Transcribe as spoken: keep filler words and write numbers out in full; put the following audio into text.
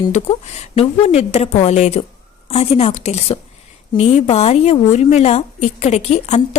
ఎందుకు నువ్వు నిద్రపోలేదు, అది నాకు తెలుసు. నీ భార్య ఊర్మిళ ఇక్కడికి అంత.